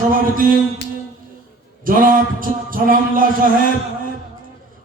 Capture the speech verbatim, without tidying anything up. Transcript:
সভাপতি জনাব সানাউল্লাহ সাহেব।